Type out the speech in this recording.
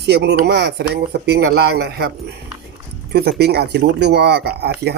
เสียงมันหลุดออกมาแสดงว่าสปริงด้านล่างนะครับ ชุดสปริงอาจจะหลุดหรือว่าก็อาจจะ